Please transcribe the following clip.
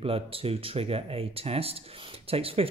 Blood to trigger a test. It takes